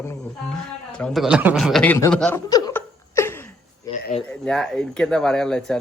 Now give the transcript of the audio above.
എത്രാമത്തെ കൊല്ലം പ്രിപ്പയർ ചെയ്യുന്നത്? ഞാൻ എനിക്കെന്താ പറയാനുള്ളത് വെച്ചാൽ.